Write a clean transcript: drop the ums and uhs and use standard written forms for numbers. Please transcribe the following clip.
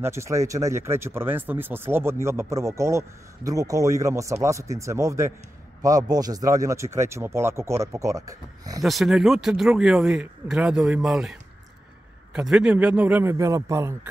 Znači, sledeće nedelje kreće prvenstvo, mi smo slobodni odmah prvo kolo, drugo kolo igramo sa Vlasotincem ovde, pa Bože zdravlje, znači krećemo polako korak po korak. Da se ne ljute drugi ovi gradovi mali. Kad vidim jedno vreme Bela Palanka,